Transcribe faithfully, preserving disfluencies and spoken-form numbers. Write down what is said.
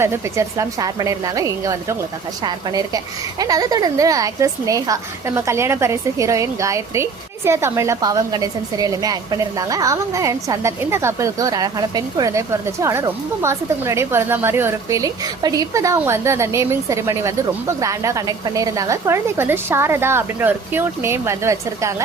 வந்து பிக்சர்ஸ்லாம் ஷேர் பண்ணியிருந்தாங்க. இங்கே வந்துட்டு உங்களுக்காக ஷேர் பண்ணியிருக்கேன். அண்ட் அதை தொடர்ந்து ஆக்ட்ரஸ் நேஹா, நம்ம கல்யாண பரிசு ஹீரோயின் காயத்ரி, கடைசியாக தமிழில் பாவம் கணேசன் சீரியலுமே ஆக்ட் பண்ணியிருந்தாங்க. அவங்க அண்ட் சந்தன் இந்த கப்பலுக்கு ஒரு அழகான பெண் குழந்தை பிறந்துச்சு. ஆனால் ரொம்ப மாசத்துக்கு முன்னாடியே பிறந்த மாதிரி ஒரு ஃபீலிங். பட் இப்போ தான் அவங்க வந்து அந்த நேமிங் செரிமனி வந்து ரொம்ப கிராண்டாக கண்டக்ட் பண்ணியிருந்தாங்க. குழந்தைக்கு வந்து சாரதா அப்படின்ற ஒரு கியூட் நேம் வந்து வச்சிருக்காங்க.